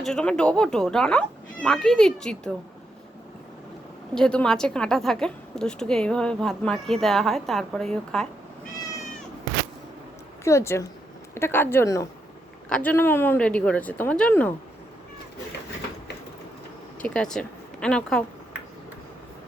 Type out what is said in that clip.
তোমার ডোবো তো, দাঁড়াও মাখিয়ে দিচ্ছি তো। যেহেতু মাছে কাঁটা থাকে, দুষ্টুকে এইভাবে ভাত মাখিয়ে দেওয়া হয়, তারপরে ও খায়। কী হচ্ছে? এটা কার জন্য? কার জন্য মামাম রেডি করেছে? তোমার জন্য? ঠিক আছে, এনাও খাও।